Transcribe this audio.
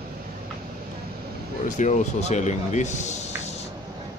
Of course, they're also selling this.